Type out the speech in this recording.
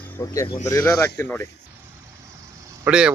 Okay, ಒಂದು ರಿರರ್ ಹಾಕ್ತೀನಿ ನೋಡಿ. ನೋಡಿ.